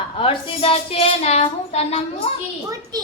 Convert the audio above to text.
હર્ષિદા છે ને હું તાર નામ?